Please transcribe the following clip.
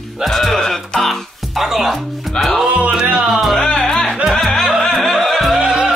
来，这个是大动了，来5、6，哎。